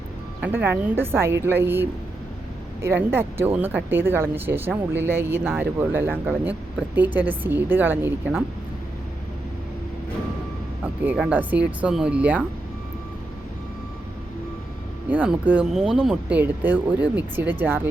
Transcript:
എന്നിട്ട് രണ്ട് സൈഡിലെ ഈ രണ്ടറ്റവും ഒന്ന് കട്ട് ചെയ്ത് കളഞ്ഞ ശേഷം ഉള്ളിലെ ഈ നാര് പോലെല്ലാം കളഞ്ഞ് പ്രത്യേകിച്ച് അതിന്റെ സീഡ് കളഞ്ഞിരിക്കണം. ഓക്കെ, കണ്ടോ, സീഡ്സൊന്നുമില്ല. ഇനി നമുക്ക് 3 മുട്ട എടുത്ത് ഒരു മിക്സിയുടെ ജാറിൽ.